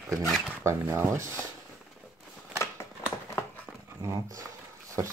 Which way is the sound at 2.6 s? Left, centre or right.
Left.